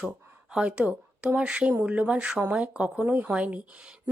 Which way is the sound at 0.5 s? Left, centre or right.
Centre.